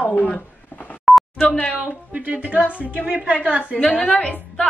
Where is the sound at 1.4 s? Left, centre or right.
Left.